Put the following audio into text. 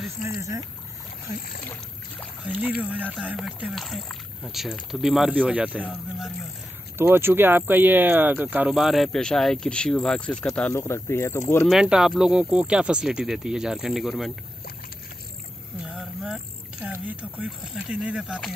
इसमें जैसे खुजली भी हो जाता है बैठते बैठते। अच्छा, तो बीमार भी हो जाते हैं। और बीमार भी होते हैं। तो चूँकि आपका ये कारोबार है, पेशा है, कृषि विभाग से इसका ताल्लुक़ रखती है, तो गवर्नमेंट आप लोगों को क्या फैसिलिटी देती है, झारखंडी गवर्नमेंट? यार मैं क्या अभी तो कोई फैसिलिटी नहीं दे पाती।